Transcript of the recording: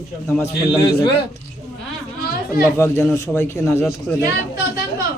নামাজ পড়লাম দু রাকাত। আল্লাহ পাক যেন সবাইকে নাজাত করে দেয়।